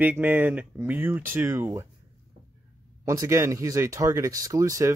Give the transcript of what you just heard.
Big Man Mewtwo. Once again, he's a Target exclusive.